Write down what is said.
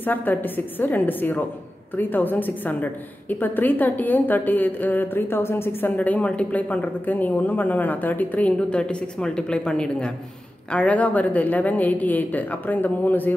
Are 36, ரெண்டு 0, 3600. இப்போ 330ஐயும் 3600ஐயும் multiply பண்ணுறதுக்கு நீங்கள் ஒன்றும் பண்ண வேணாம். 33 into 36 multiply பண்ணிவிடுங்க. அழகாக வருது 1188. அப்புறம் இந்த மூணு 0.